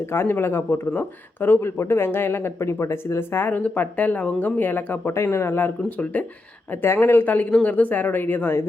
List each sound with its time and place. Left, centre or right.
0.0 s a woman's voice: left
5.0 s a woman's voice: left